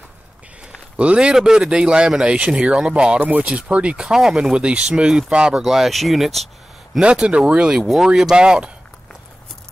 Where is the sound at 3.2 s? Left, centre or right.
Right.